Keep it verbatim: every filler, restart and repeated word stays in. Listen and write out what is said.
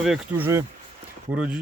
Którzy urodzili.